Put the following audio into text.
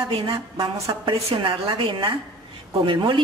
Avena, vamos a presionar la avena con el molino.